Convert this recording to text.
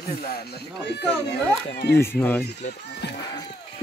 Isnoy.